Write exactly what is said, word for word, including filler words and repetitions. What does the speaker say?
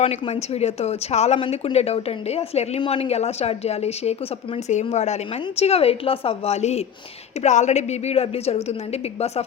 మంచి వీడియోతో. చాలా మందికి ఉండే డౌట్ అండి, అసలు ఎర్లీ మార్నింగ్ ఎలా స్టార్ట్ చేయాలి, షేకు సప్లిమెంట్స్ ఏం వాడాలి, మంచిగా వెయిట్ లాస్ అవ్వాలి. ఇప్పుడు ఆల్రెడీ బీబీడబ్ల్యూ జరుగుతుందండి, big boss of.